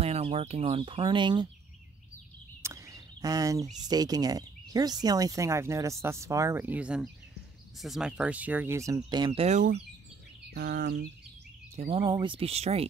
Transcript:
Plan on working on pruning and staking it. Here's the only thing I've noticed thus far with using, this is my first year using bamboo. They won't always be straight.